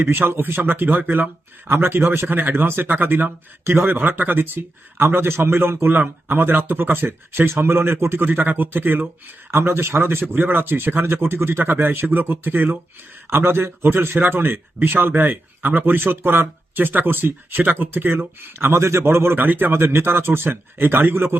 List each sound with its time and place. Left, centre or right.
0.0 s a man's voice: right
13.3 s speech: right
18.8 s a man's voice: right